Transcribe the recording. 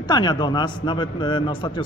Pytania do nas, nawet na ostatnio.